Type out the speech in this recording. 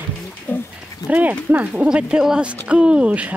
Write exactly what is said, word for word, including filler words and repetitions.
Привет, на, ой, ты ласкуша.